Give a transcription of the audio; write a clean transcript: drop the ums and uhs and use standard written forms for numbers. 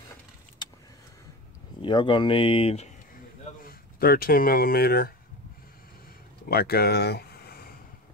Y'all gonna need 13 millimeter, like a